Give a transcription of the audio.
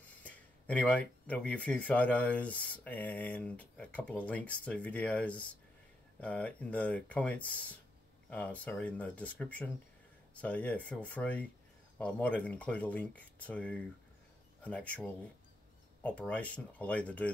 Anyway, there'll be a few photos and a couple of links to videos in the comments, sorry, in the description. So yeah, feel free. I might even include a link to an actual operation. I'll either do